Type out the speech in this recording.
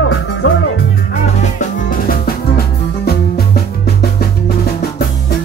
Solo.